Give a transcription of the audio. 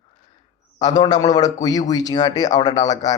അതുകൊണ്ട് നമ്മളിവിടെ കുഴി കുഴിച്ചിങ്ങാട്ട് അവിടെ ഇടാനുള്ള.